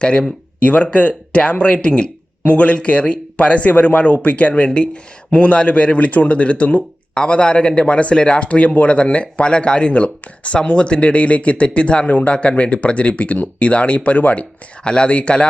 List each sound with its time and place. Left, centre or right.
0.0 s speech: left
14.8 s speech: left